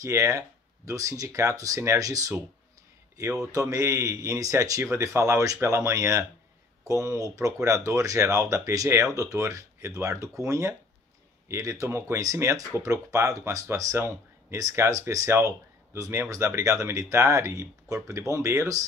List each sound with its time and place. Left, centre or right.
0.0 s speech: right
13.9 s speech: right